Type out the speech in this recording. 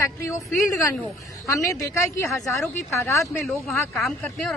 Factory हो, फील्डगंज हो, हमने देखा है कि हजारों की तादाद में लोग वहां काम करते हैं और।